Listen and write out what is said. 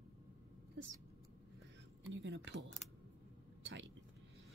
This, and you're going to pull tight.